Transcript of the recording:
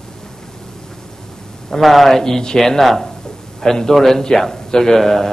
那么以前呢，很多人讲这个。